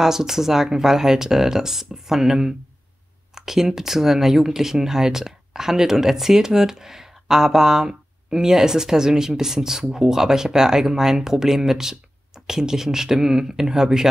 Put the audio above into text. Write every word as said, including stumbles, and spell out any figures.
Sozusagen, weil halt äh, das von einem Kind beziehungsweise einer Jugendlichen halt handelt und erzählt wird. Aber mir ist es persönlich ein bisschen zu hoch. Aber ich habe ja allgemein ein Problem mit kindlichen Stimmen in Hörbüchern.